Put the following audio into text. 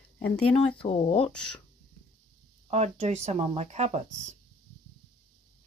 And then I thought I'd do some on my cupboards.